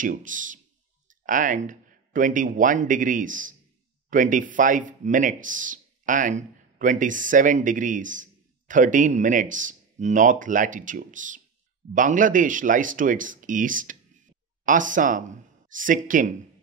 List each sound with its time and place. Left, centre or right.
0.0 s speech: right